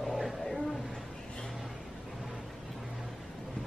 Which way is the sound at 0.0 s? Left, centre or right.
Centre.